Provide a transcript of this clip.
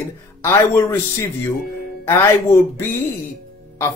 I will receive you. I will be a